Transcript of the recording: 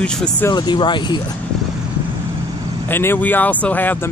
Huge facility right here. And then we also have the